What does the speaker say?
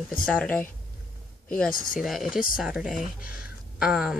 It's Saturday. You guys can see that it is Saturday.